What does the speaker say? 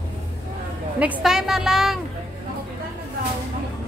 Next time na lang.